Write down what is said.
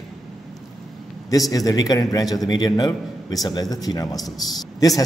This is the recurrent branch of the median nerve which supplies the thenar muscles. This has